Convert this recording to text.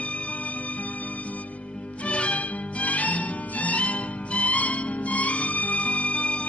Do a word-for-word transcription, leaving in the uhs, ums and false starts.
(no speech)